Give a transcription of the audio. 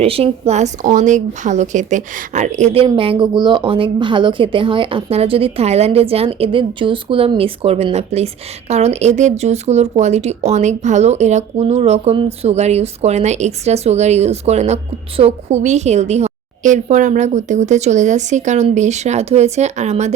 Refreshing plus অনেক ভালো খেতে। আর এদের ম্যাঙ্গোগুলো অনেক ভালো খেতে হয়। আপনারা যদি থাইল্যান্ডে যান, এদের জুসগুলো মিস করবেন না প্লিজ, কারণ এদের জুসগুলোর কোয়ালিটি অনেক ভালো। এরা কোনো রকম সুগার ইউজ করে না, extra sugar use করে না, সো খুবই হেলদি হয়। এরপর আমরা ঘুরতে ঘুরতে চলে যাচ্ছি, কারণ বেশ রাত হয়েছে আর আমাদের।